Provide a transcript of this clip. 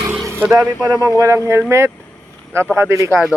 Madami pa namang walang helmet. Napakadelikado.